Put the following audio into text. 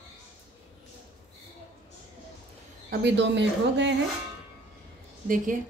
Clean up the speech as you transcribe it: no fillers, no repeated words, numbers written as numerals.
अभी 2 मिनट हो गए हैं। देखिए।